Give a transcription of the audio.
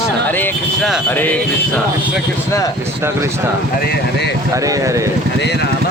Hare Krishna. Hare Krishna. Krishna Krishna. Krishna Krishna. Hare Hare. Hare Hare. Hare Rama.